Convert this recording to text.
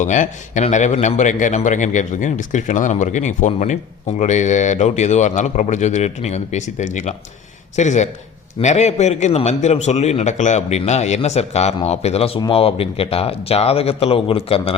ஏன்னா நிறைய பேர் நம்பர் எங்கே நம்பர் எங்கேன்னு கேட்டிருக்கீங்க. டிஸ்கிரிப்ஷனில் தான் நம்பர் இருக்குது. நீங்கள் ஃபோன் பண்ணி உங்களுடைய டவுட் எதுவாக இருந்தாலும் பிரபல ஜோதிடர்கிட்ட நீங்கள் வந்து பேசி தெரிஞ்சுக்கலாம். சரி சார், நிறைய பேருக்கு இந்த மந்திரம் சொல்லி நடக்கலை அப்படின்னா என்ன சார் காரணம்? அப்போ இதெல்லாம் சும்மாவா அப்படின்னு கேட்டால், ஜாதகத்தில் உங்களுக்கு அந்த